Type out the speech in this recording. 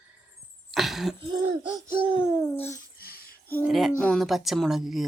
3 പച്ചമുളക്.